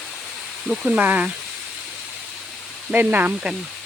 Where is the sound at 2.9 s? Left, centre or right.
Right.